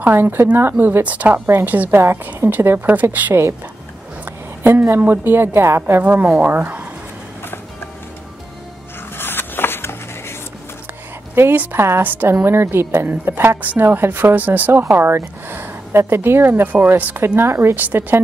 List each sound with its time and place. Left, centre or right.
0.0 s speech: right
1.5 s a woman's voice: right
4.2 s a sound: right
5.0 s speech: right
9.1 s a sound: left
11.7 s a woman's voice: right
12.1 s speech: right
12.4 s a woman's voice: right
17.4 s a woman's voice: right